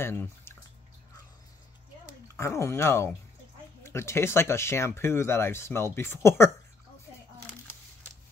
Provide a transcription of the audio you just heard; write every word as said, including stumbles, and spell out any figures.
And I don't know. It tastes like a shampoo that I've smelled before. Okay, um.